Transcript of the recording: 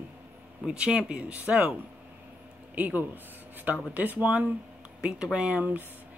We champions. So, Eagles, start with this one. Beat the Rams.